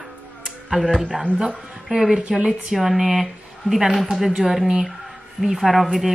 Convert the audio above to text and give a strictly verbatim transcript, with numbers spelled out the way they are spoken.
All'ora di pranzo, proprio perché ho lezione, dipende un po' dai giorni, vi farò vedere.